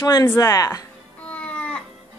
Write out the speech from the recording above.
Which one's that?